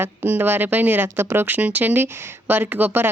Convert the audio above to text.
వారిపై నీ రక్త ప్రోక్షణించండి. వారికి గొప్ప.